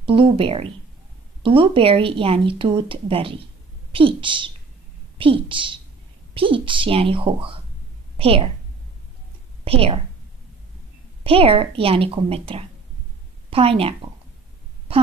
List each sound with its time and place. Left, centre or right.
0.0 s a woman's voice: centre
9.7 s a woman's voice: right
11.2 s speech: right